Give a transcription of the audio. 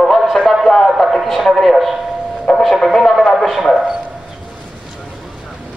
Βάλει σε κάποια τακτική συνεδρίαση. Εμείς επιμείναμε να μπει σήμερα.